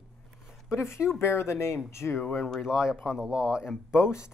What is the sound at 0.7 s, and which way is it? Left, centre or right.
Speech, left.